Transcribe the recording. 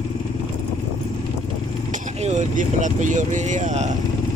Ayun, di pala to urea.